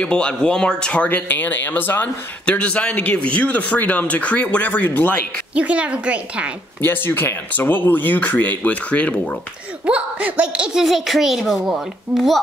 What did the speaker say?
At Walmart, Target, and Amazon. They're designed to give you the freedom to create whatever you'd like. You can have a great time. Yes, you can. So what will you create with Creatable World? Well, like, it is a Creatable World. What